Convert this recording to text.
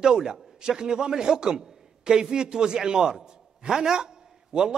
الدولة، شكل نظام الحكم، كيفية توزيع الموارد. هنا والله.